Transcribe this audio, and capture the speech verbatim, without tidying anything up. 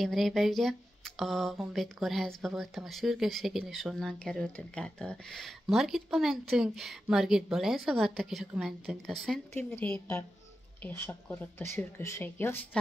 Imrébe ugye, a Honvéd Kórházba voltam a sürgősségén, és onnan kerültünk át a Margitba mentünk, Margitból elzavartak, és akkor mentünk a Szent Imrébe, és akkor ott a sürgősségi osztály.